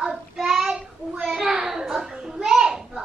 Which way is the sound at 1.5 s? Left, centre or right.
Centre.